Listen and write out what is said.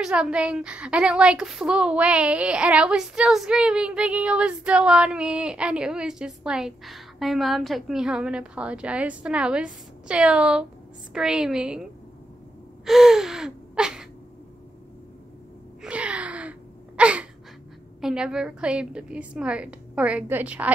Something, and it like flew away, and I was still screaming, thinking it was still on me, and it was just like, my mom took me home and apologized, and I was still screaming. I never claimed to be smart or a good child.